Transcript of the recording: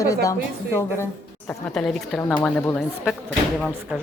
Передам. Записуєте. Добре. Так, Наталя Вікторовна у мене була інспектором, я вам скажу.